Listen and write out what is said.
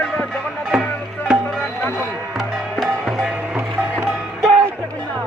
জগন্নাথের।